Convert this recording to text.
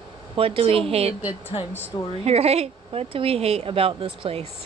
What do we hate? A bedtime story. Right? What do we hate about this place?